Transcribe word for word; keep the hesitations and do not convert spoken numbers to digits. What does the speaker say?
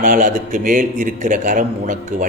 ஆனால் அதுக்கு மேல் இருக்கிற கரம் உனக்கு.